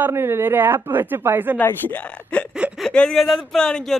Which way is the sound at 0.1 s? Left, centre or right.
Right.